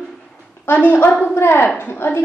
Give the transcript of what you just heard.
अनि अर्को कुरा।